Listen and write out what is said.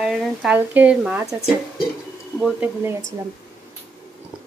কালকের মাছ আছে, বলতে ভুলে গেছিলাম।